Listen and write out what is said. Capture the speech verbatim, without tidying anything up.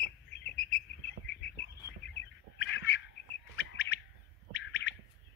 (no speech)